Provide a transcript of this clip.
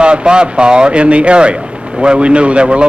Our firepower in the area where we knew they were located.